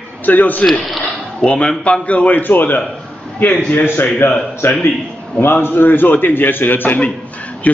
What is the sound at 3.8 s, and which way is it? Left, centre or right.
Speech, left.